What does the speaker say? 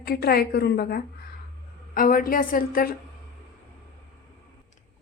नक्की ट्राय करून बघा. आवडली असेल तर.